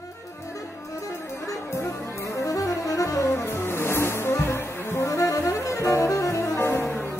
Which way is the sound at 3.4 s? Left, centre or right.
Left.